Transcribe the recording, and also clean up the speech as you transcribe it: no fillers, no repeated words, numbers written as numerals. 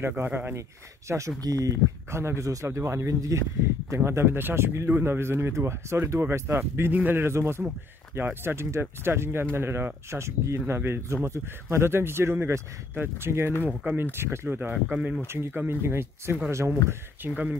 ར་ག་ར་ཨ་ནི་ཤར་ཕྱོགས་ཀྱི་ཁ་ནང་སྦེ་བཟོ་སླབ་དེ་བ། ཨ་ནི་འབད་ནི་འདི་གིས་ཏེ་ང་ད་འབདན་ད་ཤར་ཕྱོགས་ཀྱི་གླུ་ནང་སྦེ་བཟོ་ནི་མས་བཏུབ་པ། སོ་རི་བཏུབ་པ་གའིསི། ད་བི་གི་ནིང་ནང་ལས་ར་བཟོ་མ་ཚུགས་སྨོ། ཡ་སི་ཊཱ་ཊིང་ཊའིམ་ནང་ལས་ར་ཤར་ཕྱོགས་ཀྱི་ནང་སྦེ་བཟོ་མ་ཚུགས། ང་ད་ལྟོ་ཙམ་ཅིག་ཅིག་རོགས་མས་གའིསི། ད་ཁྱེད་ཀྱིས་ཨ་ནི་སྨོ་ཀོ་མེནཊ་ག་ཅི་ལོ་ད་ཀོ་མེནཊ་སྨོ། ཁྱེད་ཀྱི་ཀོ་མེནཊ་འདི་ངེའི་སེམས་ཁར་ར་བཞག་འོང་སྨོ། ཁྱེད་ཀོ་མེནཊ་